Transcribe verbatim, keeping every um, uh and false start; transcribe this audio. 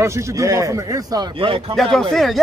Bro, she should do yeah. one from the inside, bro. Yeah, come That's what I'm saying.